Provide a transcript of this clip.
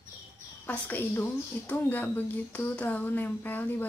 Pas ke hidung itu nggak begitu terlalu nempel di.